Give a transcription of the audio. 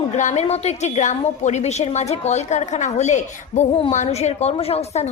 গ্রামের মতো একটি গ্রাম্য পরিবেশের মাঝে কলকারখানা হলে বহু মানুষের কর্মসংস্থান।